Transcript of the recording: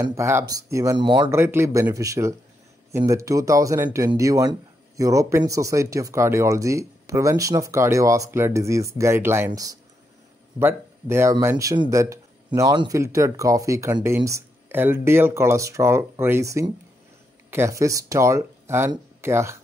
And perhaps even moderately beneficial in the 2021 European Society of Cardiology Prevention of Cardiovascular Disease Guidelines. But they have mentioned that non-filtered coffee contains LDL cholesterol raising cafestol and